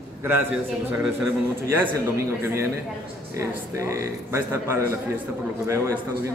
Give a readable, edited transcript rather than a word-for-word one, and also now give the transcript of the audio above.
Gracias, se los agradeceremos mucho. Ya es el domingo que viene. Va a estar padre la fiesta, por lo que veo. He estado viendo.